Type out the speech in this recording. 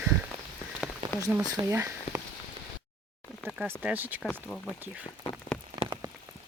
Кожному своє. Тут така стежечка з двох боків.